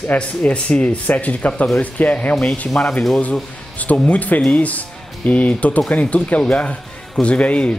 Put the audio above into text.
Esse set de captadores que é realmente maravilhoso. Estou muito feliz e estou tocando em tudo que é lugar. Inclusive aí.